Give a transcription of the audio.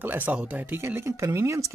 ऐसा होता है, ठीक है। लेकिन कन्वीनियंस।